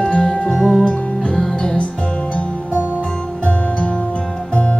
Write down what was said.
ない僕らです。